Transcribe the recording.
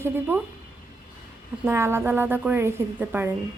দিব। আপনারা আলাদা আলাদা করে রেখে দিতে পারেন।